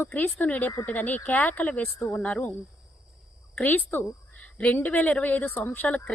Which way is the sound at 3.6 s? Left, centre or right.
Left.